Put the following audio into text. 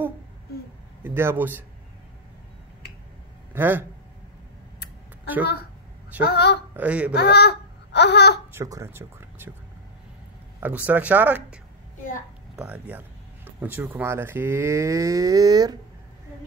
اديها بوسه. ها شكرا شكرا. إيه اها. شكرا شكرا شكرا. اقص لك شعرك؟ لا. طيب يلا، ونشوفكم على خير.